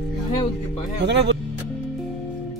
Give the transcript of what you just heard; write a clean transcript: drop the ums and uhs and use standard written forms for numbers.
है उनके पास।